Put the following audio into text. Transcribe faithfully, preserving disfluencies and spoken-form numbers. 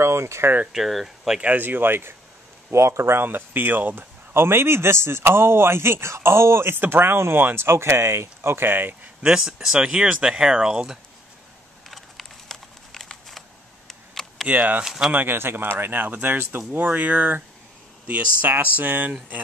Own character, like as you like walk around the field. Oh, maybe this is, oh, I think, oh, it's the brown ones. Okay, okay. This, so here's the Herald. Yeah, I'm not gonna take them out right now, but there's the warrior, the assassin, and